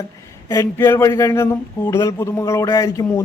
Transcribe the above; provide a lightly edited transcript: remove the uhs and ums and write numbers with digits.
NPL വഴികളിൽ നിന്നും കൂടുതൽ പുതുമകളോടെ ആയിരിക്കും.